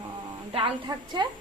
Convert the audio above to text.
ডাল থাকছে।